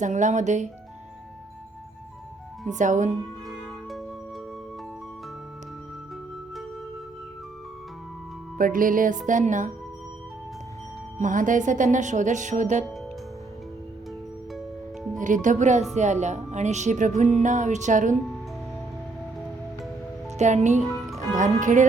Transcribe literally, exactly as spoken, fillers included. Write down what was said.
जंगलामध्ये जाऊन पडलेले असताना महादायसा त्यांना शोधत शोधत रिद्धपुरासे आला आणि श्रीप्रभूंना विचारून त्यांनी भानखेडे.